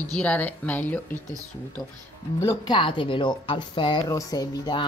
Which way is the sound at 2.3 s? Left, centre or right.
Centre.